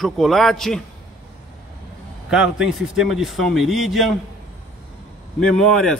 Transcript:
Chocolate. Carro tem sistema de som Meridian. Memórias.